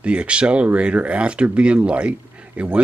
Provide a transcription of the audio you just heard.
The accelerator, after being light, it went